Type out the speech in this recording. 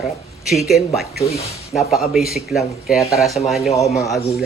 Chicken batchoy. Napaka-basic lang. Kaya tara, samahan nyo ako, mga kagulay.